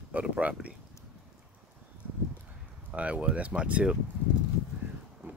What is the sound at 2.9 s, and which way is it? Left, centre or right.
Speech, right.